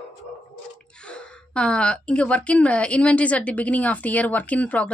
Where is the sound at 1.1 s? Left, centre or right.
Left.